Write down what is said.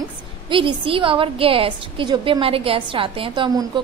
We receive our guest, कि जब भी हमारे गेस्ट आते हैं तो हम उनको